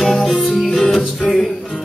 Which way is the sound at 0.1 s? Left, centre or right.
Centre.